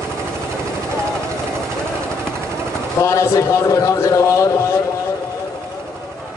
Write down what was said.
خان آصف خان پٹھان زندہ باد۔